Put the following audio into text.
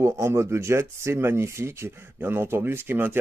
En mode jet, c'est magnifique. Bien entendu, ce qui m'intéresse